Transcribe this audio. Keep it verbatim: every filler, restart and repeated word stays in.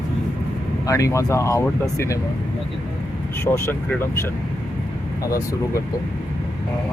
आणि माझा आवडता सिनेमा शॉशंक रिडम्पशन आता सुरू करतो.